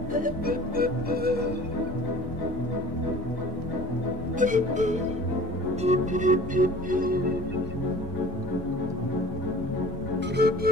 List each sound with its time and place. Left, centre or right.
0.1 s music: right
4.4 s music: centre
10.3 s music: right